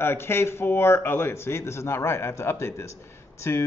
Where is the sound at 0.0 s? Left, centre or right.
Left.